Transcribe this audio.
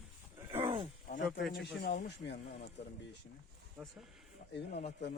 Anahtarın eşini almış mı yanına, anahtarın bir eşini? Nasıl? Evin anahtarını.